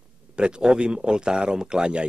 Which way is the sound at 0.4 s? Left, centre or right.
Right.